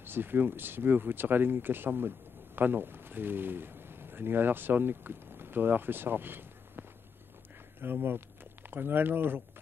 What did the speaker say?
Sisimiut uffuteqalinngikkallarmat qanoq aningaasarsiornikkut periarfissaqarpit? Taamaappoq, qangaanerusorput.